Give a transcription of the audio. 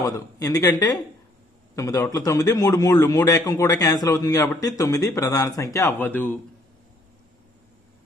అవ్వదు. ఎందుకంటే 9 1 9, 3 3 3 ఏకం కూడా క్యాన్సిల్ అవుతుంది కాబట్టి 9 ప్రధాన సంఖ్య అవ్వదు.